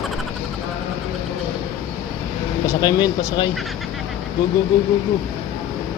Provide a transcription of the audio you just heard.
Pasakay men, pasakay. Go, go, go, go, go.